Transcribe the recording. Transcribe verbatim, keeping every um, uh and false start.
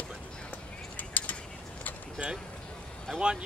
Okay? I want